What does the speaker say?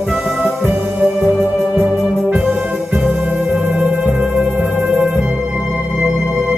(no speech)